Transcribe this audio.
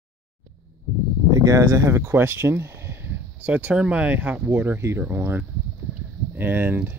Hey guys, I have a question. So I turned my hot water heater on and